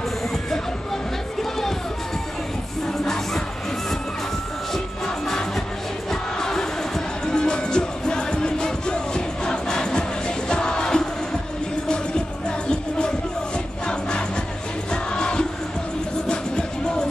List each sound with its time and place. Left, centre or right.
7.2 s music: centre
14.9 s music: centre